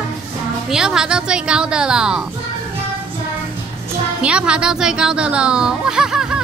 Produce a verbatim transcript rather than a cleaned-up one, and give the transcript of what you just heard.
你要爬到最高的了，你要爬到最高的喽！哇哈哈哈。